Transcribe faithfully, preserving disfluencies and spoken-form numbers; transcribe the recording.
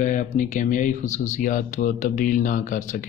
अपनी कीमियाई खसूसियात वो तब्दील ना कर सके।